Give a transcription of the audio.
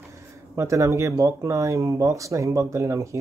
ಮತ್ತು ನಮಗೆ ಬಾಕ್ಸ್ನ ಹಿಂಭಾಗದಲ್ಲಿ ನಮಗೆ.